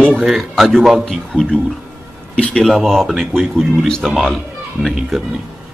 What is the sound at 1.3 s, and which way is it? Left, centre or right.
A man's voice, centre.